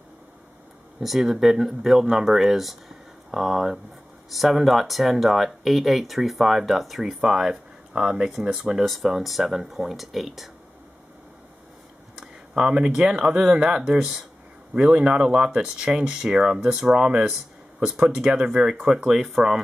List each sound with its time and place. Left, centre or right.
0.9 s speech: centre
8.6 s speech: centre
12.2 s speech: centre
19.2 s speech: centre